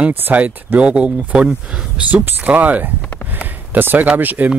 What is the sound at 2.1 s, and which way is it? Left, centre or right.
Speech, right.